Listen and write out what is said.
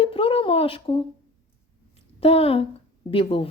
Про ромашку? Так, білу.